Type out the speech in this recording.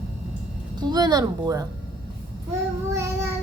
부부의 날은 뭐야? 부부의.